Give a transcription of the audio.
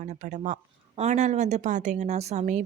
படமா. ஆனால் வந்து பார்த்தீங்கன்னா.